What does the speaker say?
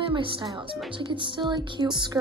My style as much. Like, it's still a cute skirt.